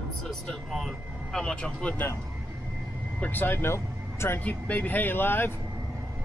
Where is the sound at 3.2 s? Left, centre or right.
Left.